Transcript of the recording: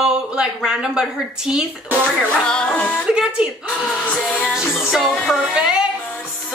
Like random, but her teeth over here. Wow. Look at her teeth. She's so perfect.